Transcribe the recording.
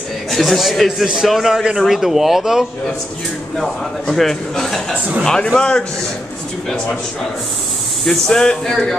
Is the sonar going to read the wall though? Okay. On your marks. Get set. There we go.